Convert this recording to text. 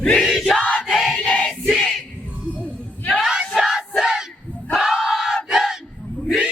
Mücadelesi. Yaşasın kadın.